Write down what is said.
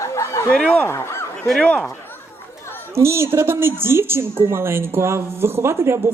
Серега, Серега. Ні, треба не дівчинку маленьку, а вихователя або.